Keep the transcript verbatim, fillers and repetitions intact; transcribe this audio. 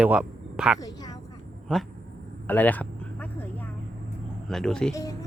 รียกว่าผัก มะเขือยาวค่ะ อะไรนะครับ มะเขือยาว ไหนดูสิ เอง.